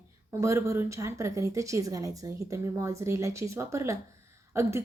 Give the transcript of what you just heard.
मग भरभरून छान प्रकारे इथं चीज घालायचं. इथं मी मॉझरेला चीज वापरलं. अगदी.